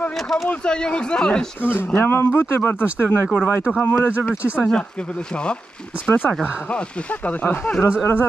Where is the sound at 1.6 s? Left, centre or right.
Left.